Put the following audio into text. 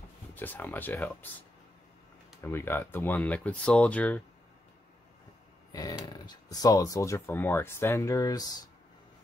Just how much it helps. And we got the one Liquid Soldier and the Solid Soldier for more extenders.